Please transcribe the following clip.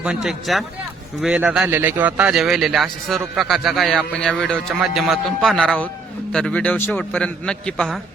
पंचेकच्या वेला झालेल्या किंवा ताज्या वेलेल्या अशा सर्व प्रकारच्या गायी आपण या व्हिडिओच्या माध्यमातून पाहणार आहोत. तर व्हिडिओ शेवटपर्यंत नक्की पहा.